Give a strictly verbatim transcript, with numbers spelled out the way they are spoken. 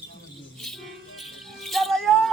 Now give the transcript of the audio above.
யாரையா?